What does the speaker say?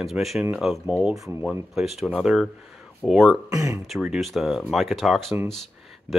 Transmission of mold from one place to another, or to reduce the mycotoxins.